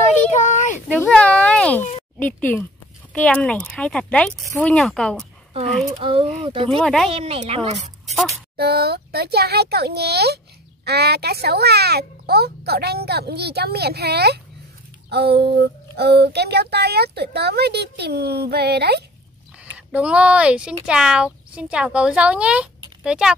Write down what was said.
Đi thôi. Đúng rồi. Đi tìm kem này hay thật đấy, vui nhở cậu. Ừ, tớ đúng rồi đấy. Kem này lắm á. Tớ chào hai cậu nhé. À, cá sấu à. Ô, cậu đang ngậm gì trong miệng thế? Ừ, kem dâu tây á, tụi tớ mới đi tìm về đấy. Đúng rồi, xin chào cậu dâu nhé. Tớ chào.